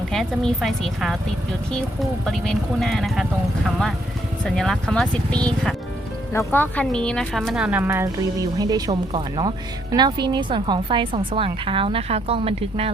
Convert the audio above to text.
แท้จะมีไฟสีขาวติดอยู่ที่คู่บริเวณคู่หน้านะคะ ตรงคำว่าสัญลักษณ์คำว่า City ค่ะ แล้วก็คันนี้นะคะมะนาวนำมารีวิวให้ได้ชมก่อนเนาะมะนาวฟรีในส่วนของไฟส่องสว่างเท้านะคะกล้องบันทึกหน้า